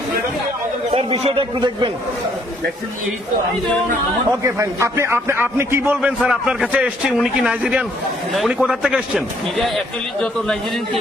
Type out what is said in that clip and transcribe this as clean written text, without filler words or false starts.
Sir, বিষয়টা একটু দেখবেন। ওকে, ফাইন। আপনি কি বলবেন স্যার? আপনার কাছে এসছে, উনি কি নাইজেরিয়ান? উনি কোথা থেকে এসছেন? এটা অ্যাকচুয়ালি যত নাইজেরিয়ান।